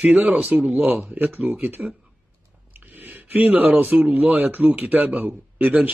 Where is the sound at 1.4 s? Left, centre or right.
Right.